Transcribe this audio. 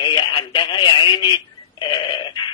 هي عندها يا عيني.